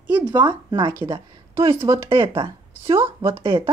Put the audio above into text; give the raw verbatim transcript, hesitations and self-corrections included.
и два накида. То есть вот это все, вот это.